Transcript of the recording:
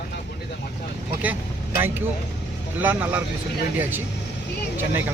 Okay, thank you. எல்லோரும் நல்லா இருக்குன்னு சொல்லி வேண்டியாச்சு. சென்னை.